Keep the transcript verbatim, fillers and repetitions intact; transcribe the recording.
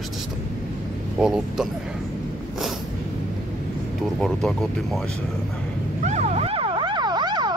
Olutta, niin turvaudutaan kotimaiseen.